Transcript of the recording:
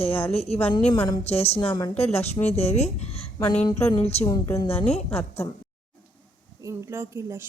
చేయాలి. ఇవన్నీ మనం చేసినామంటే లక్ష్మీదేవి మన ఇంట్లో నిలిచి ఉంటుందని అర్థం. ఇంట్లోకి.